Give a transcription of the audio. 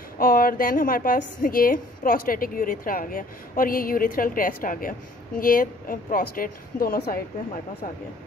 और then हमारे पास ये प्रोस्टेटिक यूरिथ्रा आ गया और ये यूरिथ्रल क्रेस्ट आ गया, ये प्रोस्टेट दोनों साइड पे हमारे पास आ गया।